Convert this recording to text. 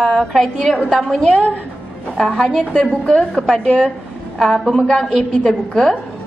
Kriteria utamanya hanya terbuka kepada pemegang AP terbuka.